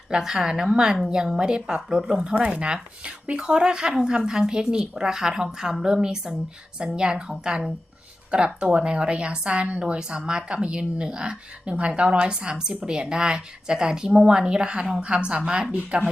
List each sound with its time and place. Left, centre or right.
0.1 s a woman's voice: centre